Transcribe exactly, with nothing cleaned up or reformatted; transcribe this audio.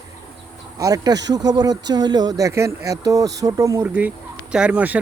আরেকটা সুখবর হচ্ছে হইলো, দেখেন এত ছোট মুরগি চার মাসের।